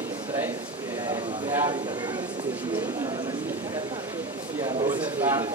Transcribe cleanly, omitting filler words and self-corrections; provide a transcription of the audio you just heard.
3, che è ideale per sia preservata.